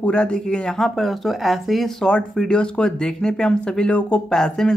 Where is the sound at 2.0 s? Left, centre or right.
Centre.